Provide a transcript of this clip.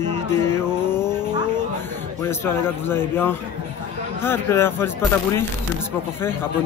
Vidéo. Bon, j'espère les gars que vous allez bien. Ah, depuis la dernière fois, n'hésite pas à t'abonner. Si ce n'est pas encore fait, abonne.